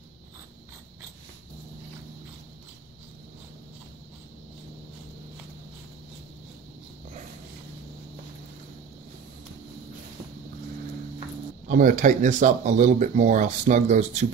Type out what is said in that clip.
I'm going to tighten this up a little bit more. I'll snug those two